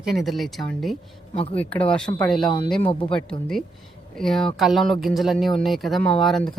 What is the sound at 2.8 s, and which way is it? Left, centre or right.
Speech, centre.